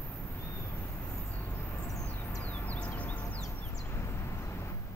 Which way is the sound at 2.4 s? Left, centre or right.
Centre.